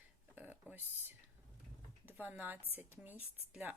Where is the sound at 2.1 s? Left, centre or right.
Right.